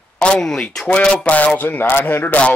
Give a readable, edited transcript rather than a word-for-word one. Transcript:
Only $12,900.